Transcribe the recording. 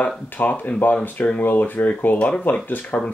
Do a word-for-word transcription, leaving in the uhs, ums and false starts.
Top and bottom steering wheel looks very cool. A lot of like just carbon